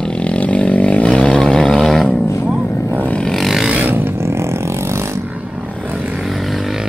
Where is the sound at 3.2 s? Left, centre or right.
Centre.